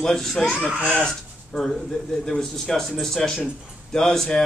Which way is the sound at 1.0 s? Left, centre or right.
Centre.